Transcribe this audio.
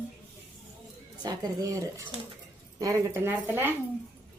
ஜாக்கிரதையா இரு. நேரம் கெட்ட நேரத்தில்.